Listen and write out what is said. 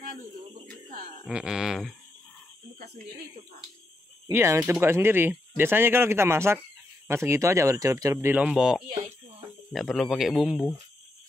Dulu buka. Buka sendiri itu, Pak. Iya, itu buka sendiri. Biasanya kalau kita masak, masak gitu aja baru celup-celup di lombok. Iya, itu. Nggak perlu pakai bumbu.